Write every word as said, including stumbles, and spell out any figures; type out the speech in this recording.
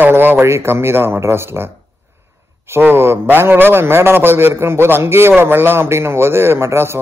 அவ்வளோவா வழி கம்மி தான் மெட்ராஸில். ஸோ பெங்களூரில் மேடான பகுதி இருக்குன்னு போது அங்கேயே இவ்வளோ வெள்ளம் அப்படின்னும் போது மெட்ராஸ்.